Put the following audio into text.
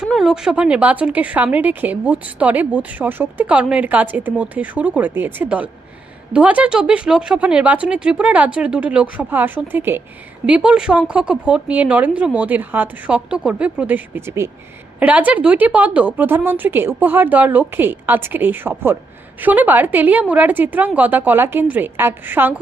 লোকসভা নির্বাচনকে সামনে রেখে বুথ স্তরে বুথ সশক্তিকরণের কাজ ইতিমধ্যে শুরু করে দিয়েছে দল। 2024 লোকসভা নির্বাচনে ত্রিপুরা রাজ্যের দুটি লোকসভা আসন থেকে বিপুল সংখ্যক ভোট নিয়ে নরেন্দ্র মোদীর হাত শক্ত করবে প্রদেশ বিজেপি। রাজ্যের দুইটি পদ্ম প্রধানমন্ত্রীকে উপহার দেওয়ার লক্ষ্যেই আজকের এই সফর। শনিবার তেলিয়ামুড়ার চিত্রাঙ্গদা কলা কেন্দ্রে এক।